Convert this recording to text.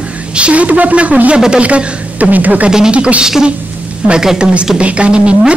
शायद वो अपना हुलिया बदलकर तुम्हें धोखा देने की कोशिश करे, मगर तुम उसके बहकाने में मत।